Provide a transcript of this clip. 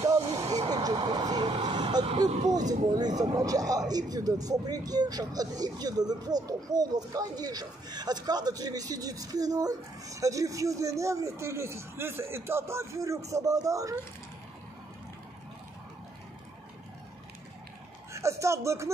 Image and impossible, listen, impudent fabrication and impudent protocol of conditions. And cannot really сидит спиной and refusing everything, listen, in total sabotage. And start.